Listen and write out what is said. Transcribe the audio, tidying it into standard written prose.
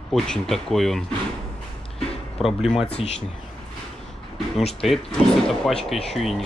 Очень такой он проблематичный. Потому что плюс эта пачка еще и не